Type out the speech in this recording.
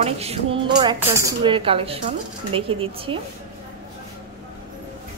অনেক সুন্দর একটা চুড়ের কালেকশন দেখিয়ে দিচ্ছি।